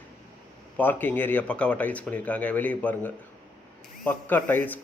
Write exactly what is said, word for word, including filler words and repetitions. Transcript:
Parking area பக்காவாக tiles பண்ணியிருக்காங்க. வெளியே பாருங்கள், பக்கா டைல்ஸ்.